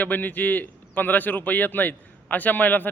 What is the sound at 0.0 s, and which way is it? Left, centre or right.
A man's voice, left.